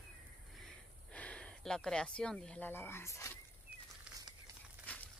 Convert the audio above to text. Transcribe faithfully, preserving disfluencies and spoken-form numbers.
La creación, dije la alabanza.